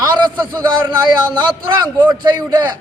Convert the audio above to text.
RSSകാരനായ Nathuram ഗോഡ്സെയുടെ.